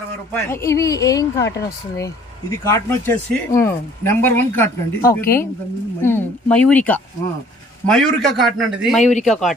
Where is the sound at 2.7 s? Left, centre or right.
Centre.